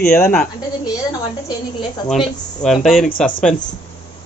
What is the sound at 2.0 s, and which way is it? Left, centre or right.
A man's voice, centre.